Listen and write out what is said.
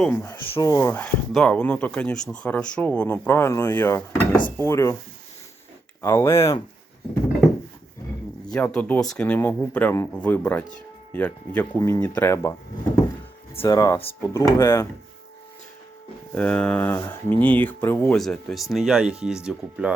Що, да, воно то, конечно, хорошо, воно правильно, я не спорю. Але я то доски не можу прям вибрати, яку мені треба. Це раз. По-друге, мені їх привозять, тобто не я їх їздю купляю.